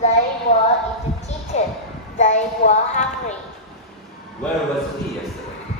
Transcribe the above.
They were in the kitchen. They were hungry. Where was he yesterday?